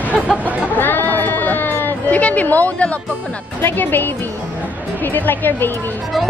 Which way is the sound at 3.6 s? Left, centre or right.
Left.